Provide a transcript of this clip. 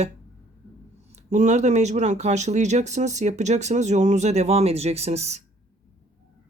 Bunları da mecburen karşılayacaksınız, yapacaksınız, yolunuza devam edeceksiniz.